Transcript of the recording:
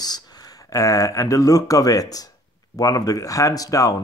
And the look of it, one of the hands down